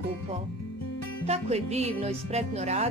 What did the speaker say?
Kupo. Tako je divno i spretno radio.